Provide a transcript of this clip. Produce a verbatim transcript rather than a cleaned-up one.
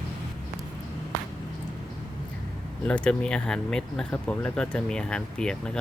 เราจะมีอาหารเม็ดนะครับผมแล้วก็จะมีอาหารเปียกนะครับ